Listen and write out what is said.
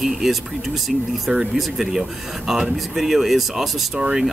He is producing the third music video. The music video is also starring